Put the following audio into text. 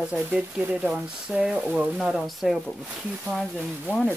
I did get it on sale. Well, not on sale, but with coupons, and one or